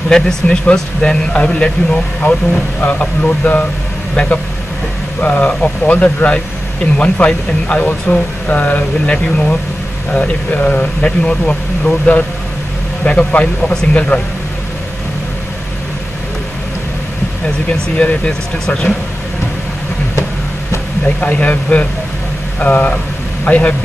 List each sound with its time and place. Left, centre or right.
0.1 s speech: centre
5.2 s speech: left
17.6 s speech: centre
21.2 s a man's voice: left